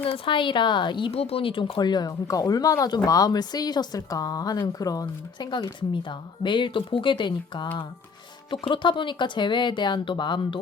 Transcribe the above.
사이라 이 부분이 좀 걸려요. 그러니까 얼마나 좀 마음을 쓰이셨을까 하는 그런 생각이 듭니다. 매일 또 보게 되니까 또 그렇다 보니까 재회에 대한 또 마음도.